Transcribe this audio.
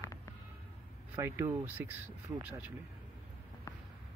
5 to 6 fruits actually.